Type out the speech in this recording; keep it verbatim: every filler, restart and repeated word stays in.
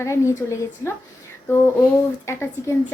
জায়গায় নিয়ে চলে গেছিলো। তো ও একটা চিকেন।